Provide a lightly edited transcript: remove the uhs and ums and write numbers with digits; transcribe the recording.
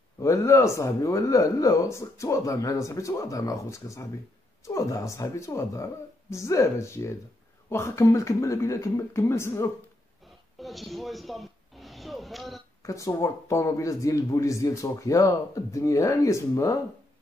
ولا صاحبي ولا لا، خصك تواضع معنا صاحبي، تواضع مع خوتك صاحبي، تواضع صاحبي، تواضع بزاف هادشي هذا. واخا كمل كمل بلال، كمل كمل، سمعوك. كتصور الطوموبيلات ديال البوليس ديال تركيا، الدنيا هانيه تما.